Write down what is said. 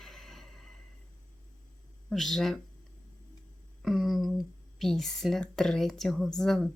Вже після третього завдання.